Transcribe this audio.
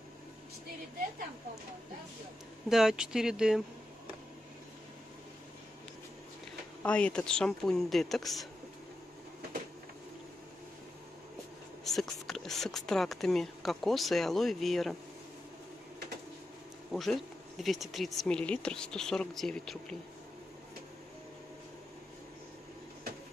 4D там, по-моему, да? Да, 4D. А этот шампунь Детокс с экстрактами кокоса и алоэ вера. Уже 230 миллилитров, 149 рублей.